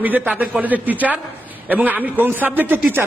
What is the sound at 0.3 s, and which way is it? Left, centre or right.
A man's voice, right.